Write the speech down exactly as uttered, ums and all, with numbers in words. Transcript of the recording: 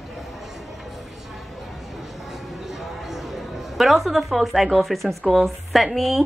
But also the folks at Gold for Swim School sent me.